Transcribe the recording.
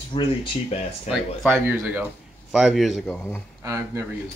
Really cheap ass tablet. Like 5 years ago. 5 years ago, huh? I've never used it.